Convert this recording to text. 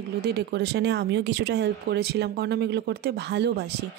এগুলো দিয়ে ডেকোরেশনে আমিও কিছুটা হেল্প করেছিলাম, কারণ আমি এগুলো করতে ভালোবাসি।